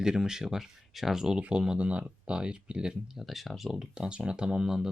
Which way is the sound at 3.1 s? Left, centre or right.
Centre.